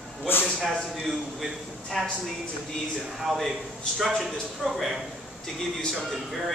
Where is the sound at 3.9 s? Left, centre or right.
Centre.